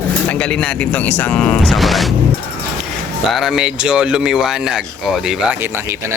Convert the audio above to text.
Tanggalin natin tong isang sahuran para medyo lumiwanag. O, di ba? Kitang-kita na.